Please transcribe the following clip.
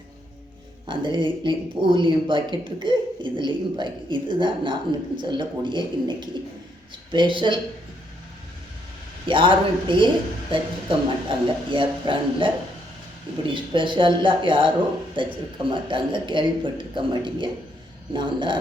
அந்த பூலேயும் பாக்கெட் இருக்குது, இதுலேயும் பாக்கெட். இதுதான் நான் சொல்லக்கூடிய இன்றைக்கி ஸ்பெஷல். யாரும் இப்படி தைச்சிருக்க மாட்டாங்க. ஏப்ரானில் இப்படி ஸ்பெஷலாக யாரும் தைச்சிருக்க மாட்டாங்க, கேள்விப்பட்டிருக்க மாட்டீங்க. நான் தான்.